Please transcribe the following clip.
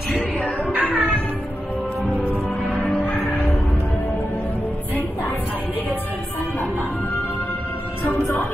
請帶齊你嘅隨身物品，從左。